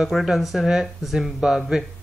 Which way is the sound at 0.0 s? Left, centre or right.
Centre.